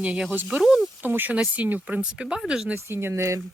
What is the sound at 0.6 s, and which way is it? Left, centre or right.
Speech, centre.